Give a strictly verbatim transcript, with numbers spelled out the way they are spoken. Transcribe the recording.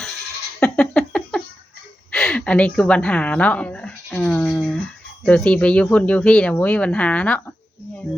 อันนี้คือปัญหาเนาะ แม่นละ เออตัวสีไปอยู่พุ่นอยู่พี่น่ะบ่มีปัญหาเนาะ แม่น.